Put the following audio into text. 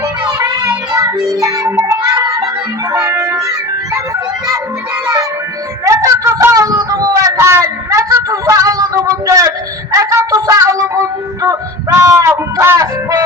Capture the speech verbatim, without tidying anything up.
Nasıl tuzalıdı bu vatan, nasıl tuzalıdı bu gök, nasıl tuzalı bu dağ, bu taş, bu.